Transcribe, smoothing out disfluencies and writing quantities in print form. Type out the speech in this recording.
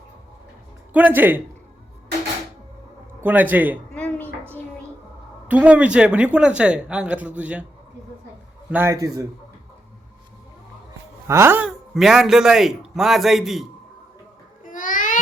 कुणाचे? कुणाचे? मम्मीची मी. तू मम्मीची आहे, पण हे कुणाचं आहे अंगातलं तुझ्या? नाही तिचं. हा, मी आणलेलं आहे, माझं आहे ती.